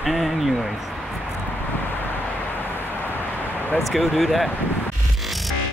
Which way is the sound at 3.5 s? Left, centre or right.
Left.